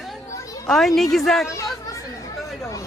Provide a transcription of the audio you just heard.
Ay ne güzel.